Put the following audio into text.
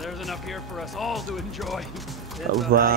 There's enough here for us all to enjoy. و.